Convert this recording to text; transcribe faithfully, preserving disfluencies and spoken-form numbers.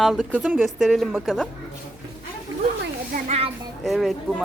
Aldık kızım, gösterelim bakalım. Bu mayadan aldık. Evet, bu.